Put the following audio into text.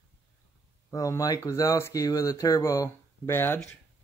Little Mike Wazowski with a turbo badge.